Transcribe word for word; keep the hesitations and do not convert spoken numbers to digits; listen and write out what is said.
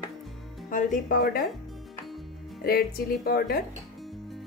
हल्दी powder, red chilli powder.